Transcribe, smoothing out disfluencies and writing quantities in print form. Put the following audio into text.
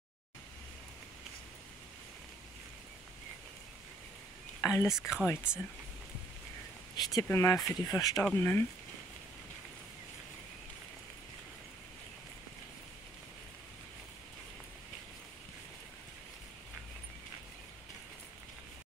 Alles Kreuze. Ich tippe mal für die Verstorbenen.